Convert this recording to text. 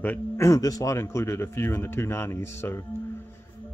But this lot included a few in the 290s, so.